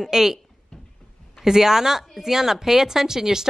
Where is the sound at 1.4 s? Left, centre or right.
Centre.